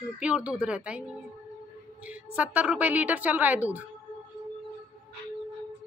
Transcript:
Pure दूध रहता ही नहीं है। 70 रुपये लीटर चल रहा है दूध।